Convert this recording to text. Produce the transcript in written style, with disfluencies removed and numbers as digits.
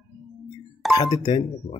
التحدي التاني.